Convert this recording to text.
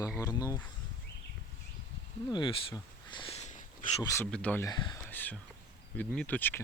Загорнув. Ну і все. Пішов собі далі. Все. Відміточки.